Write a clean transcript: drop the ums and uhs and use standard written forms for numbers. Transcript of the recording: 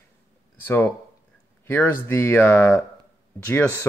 So here's the GeoSolar.